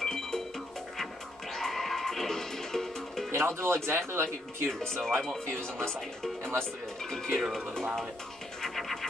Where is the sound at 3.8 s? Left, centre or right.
Right.